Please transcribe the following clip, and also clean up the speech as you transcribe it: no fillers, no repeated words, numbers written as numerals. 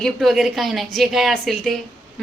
Gift वगैरे काही नाही, जे काय असेल ते.